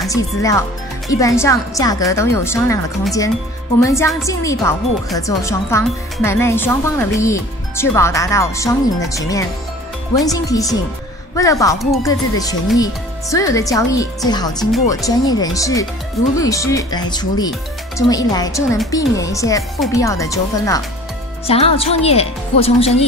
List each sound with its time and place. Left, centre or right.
0.0 s speech: centre